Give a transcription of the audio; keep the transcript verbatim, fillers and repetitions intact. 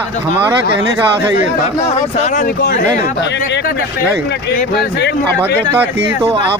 हमारा कहने का आशय ये था, सारा रिकॉर्ड नहीं नहीं नहीं, अभद्रता की तो आप।